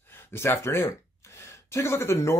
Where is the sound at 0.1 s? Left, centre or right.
Left.